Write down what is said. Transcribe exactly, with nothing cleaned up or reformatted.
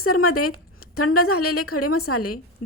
मिक्सरमध्ये थंड झालेले खडे मसाले.